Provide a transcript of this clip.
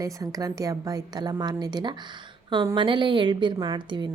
ಸಂಕ್ರಾಂತಿ ಹಬ್ಬ ಇತ್ತಲ್ಲ, ಮಾರನೇ ದಿನ ಮನೇಲೇ ಎಳ್ಬೀರು ಮಾಡ್ತೀವಿ.